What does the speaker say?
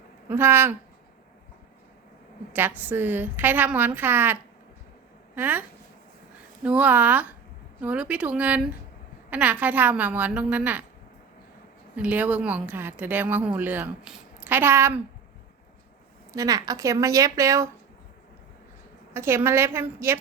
ถุงทอง จักซื่อ ใครทำหมอนขาด ฮะ หนูเหรอ หนูหรือพี่ถุงเงิน อันน่ะ ใครทำอ่ะ หมอนตรงนั้นน่ะ มันเลี้ยวเบิ่งหมอนขาด แสดงว่าฮู้เรื่อง ใครทำ นั่นน่ะ เอาเข็มมาเย็บเร็ว เอาเข็มมาเล็บให้เย็บ